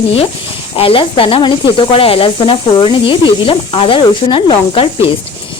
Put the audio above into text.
নিয়ে এলাচ দানা মানে থেতো করা এলাচ দানা ফোড়নে দিয়ে দিয়ে দিলাম আদা রসুন আর লঙ্কার পেস্ট।